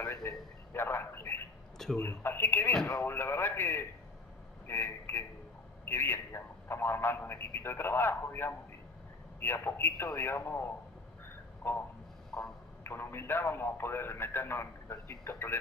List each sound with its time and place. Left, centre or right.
0.0 s a man's voice: left
12.8 s a man's voice: left